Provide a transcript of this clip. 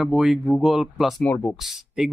বই, Google plus মোর books. এই।